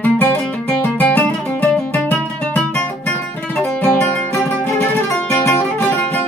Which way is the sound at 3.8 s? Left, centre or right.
Left.